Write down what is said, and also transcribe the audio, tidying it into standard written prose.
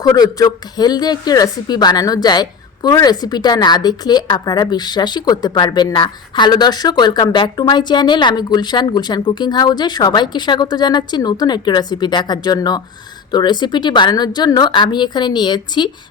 মুখরোচক হেলদি একটি রেসিপি বানানো যায়, পুরো রেসিপিটা না দেখলে আপনারা বিশ্বাসই করতে পারবেন না। হ্যালো দর্শক, welcome back to my channel. আমি গুলশান, গুলশান কুকিং হাউজে সবাইকে স্বাগত জানাচ্ছি নতুন একটি রেসিপি দেখার জন্য। তো রেসিপিটি বানানোর জন্য আমি এখানে নিয়েছি